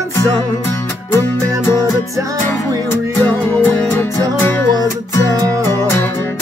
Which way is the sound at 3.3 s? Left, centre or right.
Left.